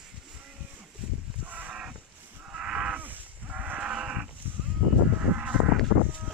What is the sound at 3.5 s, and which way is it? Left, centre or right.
Livestock, right.